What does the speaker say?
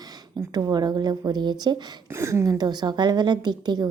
একটু বড়গুলো পরিয়েছে। তো সকালবেলার দিক থেকে।